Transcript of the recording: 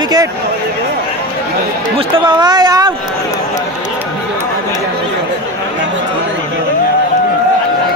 Wicket. Mustafa भाइ out.